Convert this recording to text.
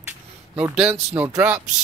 No dents, no drops.